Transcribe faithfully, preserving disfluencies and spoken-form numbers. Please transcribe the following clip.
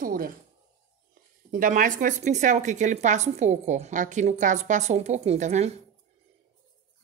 Ainda mais com esse pincel aqui, que ele passa um pouco, ó. Aqui, no caso, passou um pouquinho, tá vendo?